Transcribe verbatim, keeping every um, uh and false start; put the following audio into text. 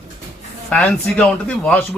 ఫ్యాన్సీగా ఉంటుంది, వాషబుల్.